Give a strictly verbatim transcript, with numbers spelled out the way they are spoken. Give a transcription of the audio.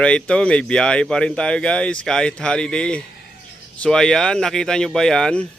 Pero ito, may biyahe pa rin tayo guys, kahit holiday. So ayan, nakita nyo ba yan?